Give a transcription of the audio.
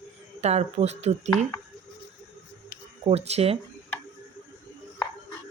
তার প্রস্তুতি করছে।